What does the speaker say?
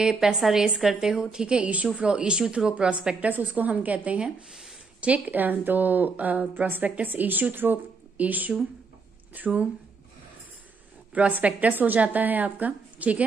पैसा रेज करते हो, ठीक है, issue through prospectus उसको हम कहते हैं, ठीक। तो prospectus issue through prospectus हो जाता है आपका, ठीक है।